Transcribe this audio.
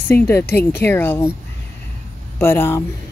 Seem to have taken care of them. But